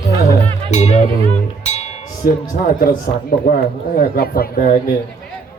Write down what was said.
ดูแล้วนี่ เซียนชาติกระสังบอกว่าครับฝั่งแดงนี่